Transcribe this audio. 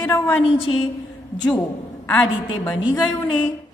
ફેરવવાની છે. જુઓ, આ રીતે બની ગયું ને?